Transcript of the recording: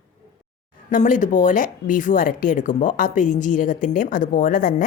നമ്മളിതുപോലെ beef വരട്ടിയെടുക്കുമ്പോൾ ആ പെരിഞ്ജീരകത്തിന്റെയും അതുപോലെ തന്നെ